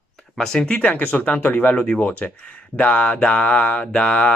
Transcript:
Ma sentite anche soltanto a livello di voce. Da, da, da.